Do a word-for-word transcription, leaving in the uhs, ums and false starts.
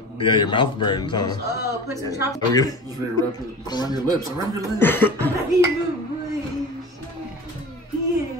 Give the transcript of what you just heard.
Yeah, your mouth burns, huh? Oh, put some chocolate. I'm gonna Just wrap it around your lips. Around your lips. Yeah.